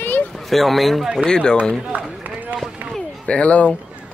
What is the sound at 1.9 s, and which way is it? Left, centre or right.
Run, right.